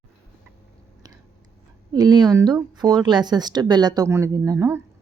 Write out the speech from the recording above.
ಇಲ್ಲಿ ಒಂದು 4 ಗ್ಲಾಸಷ್ಟು ಬೆಲ್ಲ ತೊಗೊಂಡಿದ್ದೀನಿ ನಾನು.